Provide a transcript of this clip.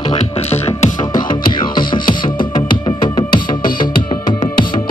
Witnessing apotheosis.